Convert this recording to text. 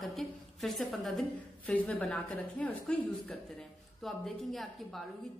करके फिर से 15 दिन फ्रिज में बना कर रखें और इसको यूज करते रहें। तो आप देखेंगे आपके बालों की।